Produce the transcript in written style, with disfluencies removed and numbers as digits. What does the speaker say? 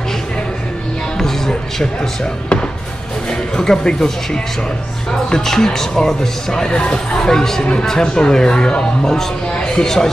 This is it. Check this out. Look how big those cheeks are. The cheeks are the side of the face in the temple area of most good-sized.